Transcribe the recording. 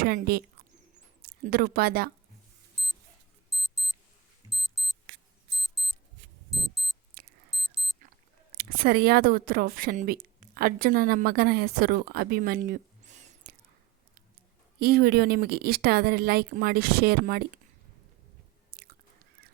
D Drupada. ಸರಿಯಾದ ಉತ್ತರ option B ಅರ್ಜುನನ ಮಗನ ಹೆಸರು ಅಭಿಮನ್ಯು. ಈ ವಿಡಿಯೋ ನಿಮಗೆ ಇಷ್ಟ ಆದರೆ ಲೈಕ್ ಮಾಡಿ, ಶೇರ್ ಮಾಡಿ.